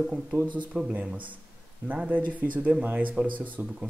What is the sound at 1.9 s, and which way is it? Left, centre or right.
Speech, centre.